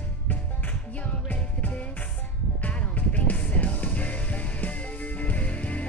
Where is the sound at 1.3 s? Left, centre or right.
Left.